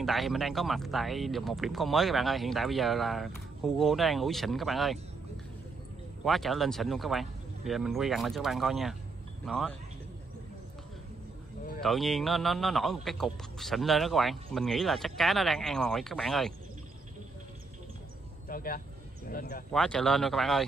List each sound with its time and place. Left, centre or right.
0.0 s speech: centre
6.2 s speech: centre
11.8 s speech: centre
18.5 s speech: left
19.7 s speech: centre